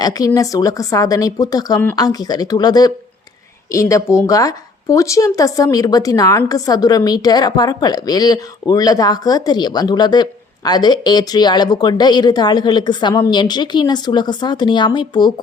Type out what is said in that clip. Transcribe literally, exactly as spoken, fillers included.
Guinness உலக சாதனை புத்தகம் அங்கீகரித்துள்ளது. இந்த பூங்கா பூஜ்ஜியம் தசம் இருபத்தி நான்கு சதுர மீட்டர் பரப்பளவில் உள்ளதாக தெரிய வந்துள்ளது. அது ஏ த்ரீ அளவு கொண்ட இரு தாள்களுக்கு சமம் என்று கின்னஸ் உலக சாதனை அமைப்பு.